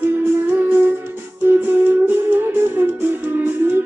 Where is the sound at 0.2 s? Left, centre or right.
Right.